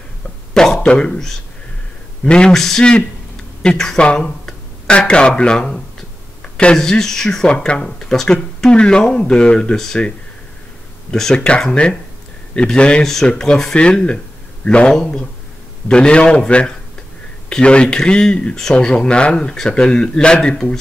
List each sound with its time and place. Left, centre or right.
0.6 s speech: centre
2.5 s speech: centre
7.5 s speech: centre
7.8 s speech: centre
9.8 s speech: centre
11.1 s speech: centre
13.0 s speech: centre